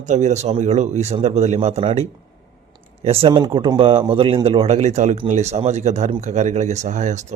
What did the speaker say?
ವೀರಸ್ವಾಮಿಗಳು ಈ ಸಂದರ್ಭದಲ್ಲಿ ಮಾತನಾಡಿ, ಎಸ್ಎಂಎನ್ ಕುಟುಂಬ ಮೊದಲಿನಿಂದಲೂ ಹಡಗಲಿ ತಾಲೂಕಿನಲ್ಲಿ ಸಾಮಾಜಿಕ, ಧಾರ್ಮಿಕ ಕಾರ್ಯಗಳಿಗೆ ಸಹಾಯ ಹಸ್ತ.